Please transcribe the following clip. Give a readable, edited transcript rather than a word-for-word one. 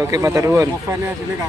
Oke, matur nuwun. Ngefan ya sini.